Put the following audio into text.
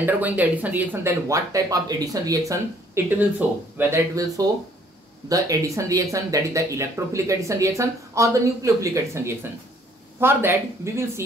Undergoing the addition reaction, then what type of addition reaction it will show, whether it will show the addition reaction, that is the electrophilic addition reaction, or the nucleophilic addition reaction. For that, we will see.